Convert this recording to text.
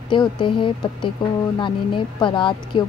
होते हैं, पत्ते को नानी ने परात के।